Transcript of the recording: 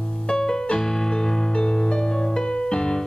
(no speech)